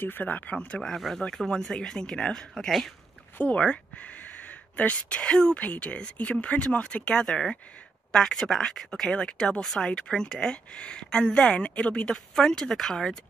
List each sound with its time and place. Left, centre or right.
0.0 s speech: left
0.8 s speech: centre